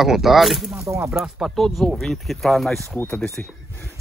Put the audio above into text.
À vontade. De mandar um abraço para todos os ouvintes que estão na escuta desse.